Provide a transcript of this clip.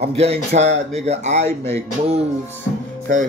I'm gang tied, nigga. I make moves. Hey.